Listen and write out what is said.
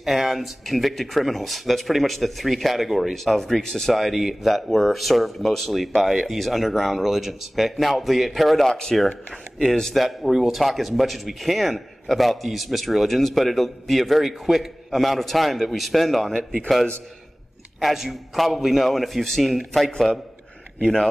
and convicted criminals. That's pretty much the three categories of Greek society that were served mostly by these underground religions. Okay? Now, the paradox here is that we will talk as much as we can about these mystery religions, but it'll be a very quick amount of time that we spend on it because, as you probably know, and if you've seen Fight Club, you know,